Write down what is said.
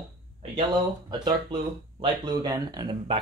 A yellow, a dark blue, light blue again, and then back.